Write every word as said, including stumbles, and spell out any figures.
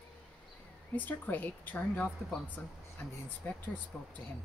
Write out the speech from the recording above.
Mister Craig turned off the Bunsen and the inspector spoke to him.